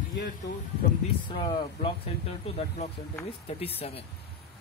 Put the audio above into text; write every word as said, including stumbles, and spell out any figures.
Here to from this uh, block center to that block center is thirty-seven.